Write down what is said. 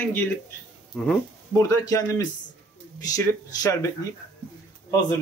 Gelip burada kendimiz pişirip şerbetleyip hazırlıyoruz.